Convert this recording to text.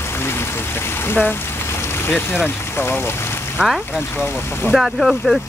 Увидимся еще. Да. Я сегодня раньше попал во влог. А? Раньше во влог попал. Да, да.